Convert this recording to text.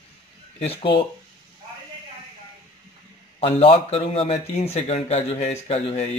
इसको अनलॉक करूंगा मैं 3 सेकंड का जो है इसका जो है।